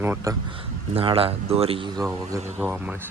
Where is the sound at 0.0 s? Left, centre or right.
Centre.